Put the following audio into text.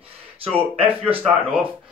So if you're starting off,